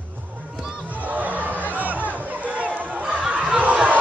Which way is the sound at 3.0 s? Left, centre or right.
Centre.